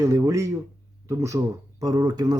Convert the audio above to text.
Олію, тому що пару років назад.